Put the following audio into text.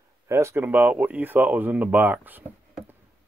Asking about what you thought was in the box.